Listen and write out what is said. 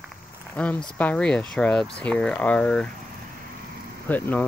Spirea shrubs here are putting on